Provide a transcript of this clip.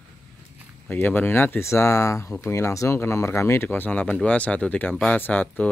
Bagi yang berminat bisa hubungi langsung ke nomor kami di 082 134.